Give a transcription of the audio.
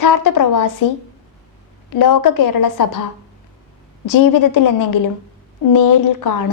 യഥാർത്ഥ പ്രവാസി ലോക കേരള സഭ ജീവിതത്തിൽ എന്നെങ്കിലും നേരിൽ കാണും.